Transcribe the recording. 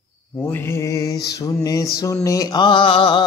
मोहे सुने सुने आ।